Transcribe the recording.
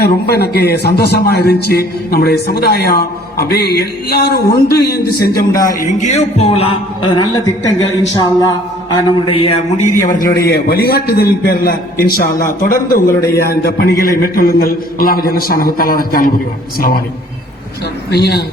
ரொம்ப எனக்கு சந்தோஷமா இருந்துச்சு. நம்முடைய சமுதாயம் அப்படியே எல்லாரும் ஒன்று என்று செஞ்சோம்டா எங்கேயோ போகலாம். அது நல்ல திட்டங்கள் இன்ஷா அல்லாஹ். நம்முடைய முனீரி அவர்களுடைய வழிகாட்டுதலின் பேர்ல இன்ஷா அல்லாஹ் தொடர்ந்து உங்களுடைய இந்த பணிகளை மேற்கொள்ளுங்கள். அல்லாஹ் ஜல்லஷானஹு தஆலா அதற்கு அருள் புரிவார். அஸ்ஸலாமு அலைக்கும். நீங்க.